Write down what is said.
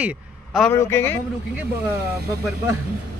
अब हम रुकेंगे बब्बर पर।